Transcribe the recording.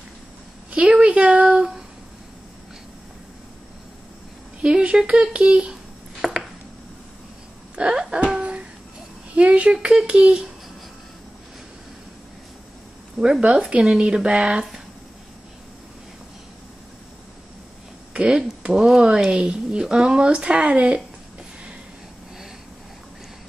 Here we go. Here's your cookie. Uh-oh. Here's your cookie. We're both gonna need a bath. Good boy. You almost had it.